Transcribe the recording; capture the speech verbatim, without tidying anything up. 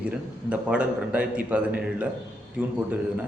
இந்த பாடல் ரெண்டாயிரத்தி பதினேழில் டியூன் போட்டு எழுதினேன்.